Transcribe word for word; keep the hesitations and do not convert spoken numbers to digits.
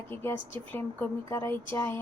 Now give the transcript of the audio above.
की गॅसची फ्लेम कमी करायची आहे.